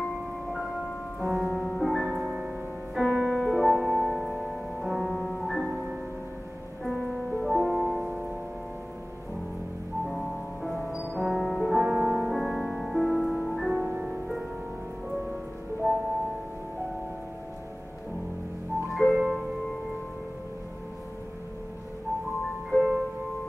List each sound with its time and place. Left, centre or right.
1.2 s music: centre
1.5 s music: centre
1.8 s music: centre
5.0 s music: centre
5.4 s music: centre
10.0 s music: centre
11.3 s music: centre
11.7 s music: centre
18.9 s music: centre
22.7 s music: centre